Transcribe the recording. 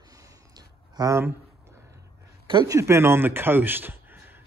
Coach has been on the coast.